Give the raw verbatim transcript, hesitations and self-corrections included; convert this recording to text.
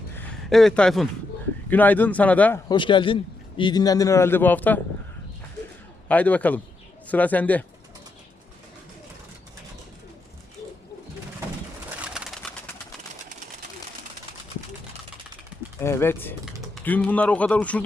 Evet Tayfun. Günaydın sana da. Hoş geldin. İyi dinlendin herhalde bu hafta. Haydi bakalım. Sıra sende. Evet. Dün bunlar o kadar uçurdu.